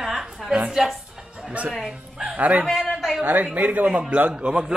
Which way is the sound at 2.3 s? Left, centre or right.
Right.